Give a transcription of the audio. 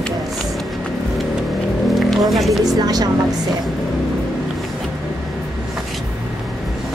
Yes. Or mabilis lang siyang mag-set.